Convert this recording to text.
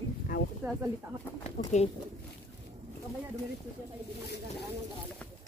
Aw. Sasalita. Okay. Mamaya dumiretso siya sa hindi natin dadaanan. Bahala siya.